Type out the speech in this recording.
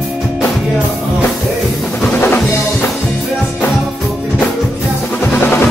Yeah, hey.